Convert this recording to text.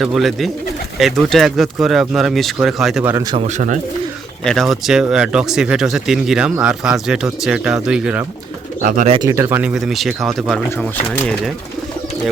বলে দিই, এই দুটো একজাত করে আপনারা মিক্স করে খাওয়াইতে পারেন, সমস্যা নয়। এটা হচ্ছে ডক্সিভেট হচ্ছে 3 গ্রাম আর ফার্স্ট ভেট হচ্ছে এটা 2 গ্রাম। আপনারা 1 লিটার পানির মধ্যে মিশিয়ে খাওয়াতে পারবেন, সমস্যা নাই। এই যে।